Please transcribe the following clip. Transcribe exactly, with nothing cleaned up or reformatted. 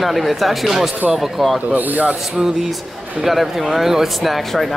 Not even, it's actually almost twelve o'clock, but we got smoothies, we got everything. We're gonna go with snacks right now.